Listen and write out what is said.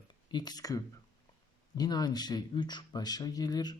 X küp. Yine aynı şey 3 başa gelir.